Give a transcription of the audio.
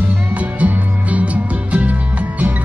(no speech)